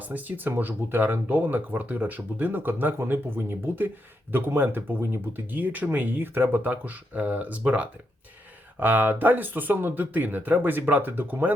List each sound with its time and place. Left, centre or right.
0.0 s speech: right